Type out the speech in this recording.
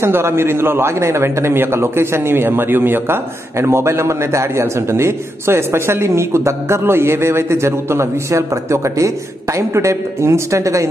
ద్వారా మీరు ఇందులో లాగిన్ అయిన వెంటనే మీ యొక్క లొకేషన్ ని మరియు మీ యొక్క and mobile number అయితే యాడ్ చేయాల్సి ఉంటుంది. సో ఎస్పెషల్లీ మీకు దగ్గరలో ఏవేవైతే జరుగుతున్న విషయాలు ప్రతి ఒక్కటి time to time instant గా.